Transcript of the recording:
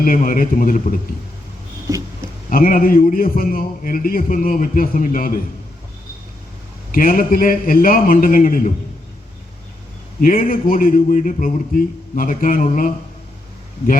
എൽഎമാരെ ചുമതലപ്പെടുത്തി. അങ്ങനെ അത് UDF എന്നോ LDF എന്നോ വ്യത്യാസമില്ലാതെ കേരളത്തിലെ എല്ലാ മണ്ഡലങ്ങളിലും 7 കോടി രൂപയുടെ പ്രവൃത്തി നടക്കാനുള്ള.